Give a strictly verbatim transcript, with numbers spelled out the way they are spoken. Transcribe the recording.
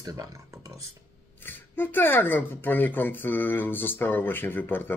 Po prostu. No tak, no poniekąd została właśnie wyparta.